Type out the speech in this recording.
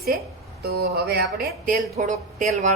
છે. તો હવે આપણે તેલ થોડોક તેલ વાળો.